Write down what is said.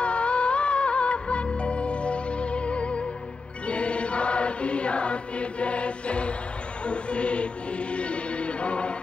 ये वादियाँ के जैसे उसी की हो।